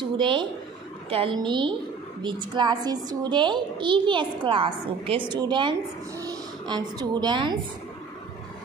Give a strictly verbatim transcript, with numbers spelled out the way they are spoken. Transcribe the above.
Today? Tell me which class is today? E V S class. Okay, students. And students,